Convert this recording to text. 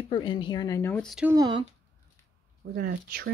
In here, and I know it's too long. We're going to trim.